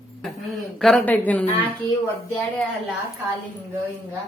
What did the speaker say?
Correct ಐತಿ. ಆಕಿ ಒದ್ದಾಡ ಅಲ್ಲ, ಕಾಲಿ ಹಿಂಗ ಹಿಂಗ.